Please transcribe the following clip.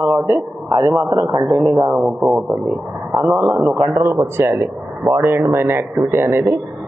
కాబట్టి అది మాత్రం కంటిన్యూగా ఉంటూ ఉంటుంది. అందువల్ల నువ్వు కంట్రోల్కి వచ్చేయాలి. Body and mind activity అనేది.